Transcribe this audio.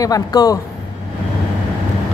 Van cơ.